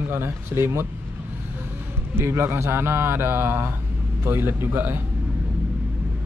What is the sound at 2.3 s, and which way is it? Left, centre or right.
A man's voice, right.